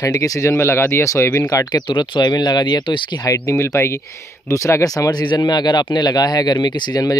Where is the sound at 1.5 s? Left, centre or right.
Left.